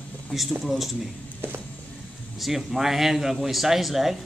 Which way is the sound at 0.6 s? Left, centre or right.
Centre.